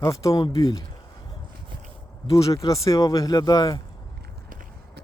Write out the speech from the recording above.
Автомобіль дуже красиво виглядає.